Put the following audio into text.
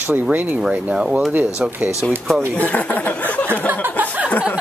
Actually raining right now. Well, it is. Okay, so we probably.